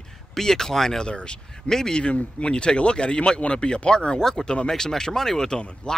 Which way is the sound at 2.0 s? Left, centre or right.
Left.